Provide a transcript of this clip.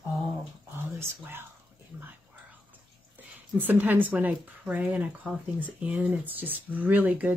All is well in my world. And sometimes when I pray and I call things in, it's just really good.